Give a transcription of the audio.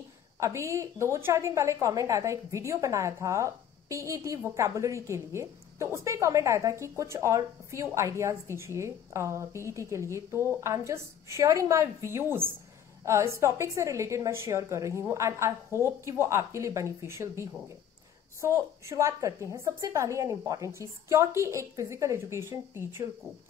अभी 2-4 दिन पहले कमेंट आया था, एक वीडियो बनाया था पीईटी वोकेबुलरी के लिए, तो उस पर कमेंट आया था कि कुछ और फ्यू आइडियाज दीजिए पीईटी के लिए। तो I am just sharing my views, इस टॉपिक से रिलेटेड मैं शेयर कर रही हूँ and I hope कि वो आपके लिए बेनिफिशियल भी होंगे। सो शुरुआत करते हैं। सबसे पहले एंड इंपॉर्टेंट चीज, क्योंकि एक physical education teacher को